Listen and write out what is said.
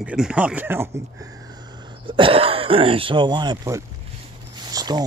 Getting knocked down. So I want to put stone.